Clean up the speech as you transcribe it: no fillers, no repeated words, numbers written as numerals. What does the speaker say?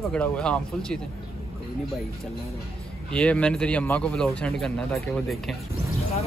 पकड़ा हुआ है, हार्मफुल चीज़ें। कोई नहीं भाई, चलना है। ये मैंने तेरी अम्मा को व्लॉग सेंड करना है ताकि वो देखें।